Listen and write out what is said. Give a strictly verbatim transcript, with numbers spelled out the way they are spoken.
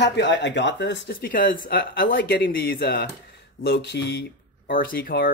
Happy I, I got this just because I, I like getting these uh, low-key R C cars.